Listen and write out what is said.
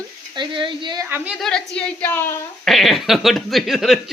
এই যে আমি ধরেছি এইটা। ওটা তুমি ধরেছো।